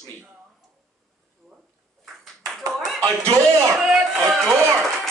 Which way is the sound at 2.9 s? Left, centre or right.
Right.